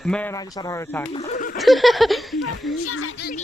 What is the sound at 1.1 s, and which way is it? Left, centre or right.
Speech, left.